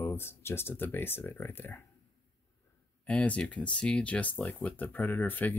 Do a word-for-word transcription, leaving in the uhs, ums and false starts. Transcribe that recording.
Just at the base of it right there. As you can see, just like with the Predator figure,